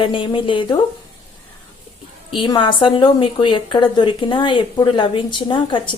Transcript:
ఏమీ లేదు. ఈ మాసంలో మీకు ఎక్కడ దొరికినా ఎప్పుడు లభించినా ఖచ్చితంగా.